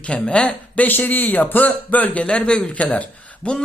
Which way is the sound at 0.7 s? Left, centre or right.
Left.